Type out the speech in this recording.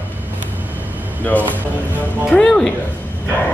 No. Really?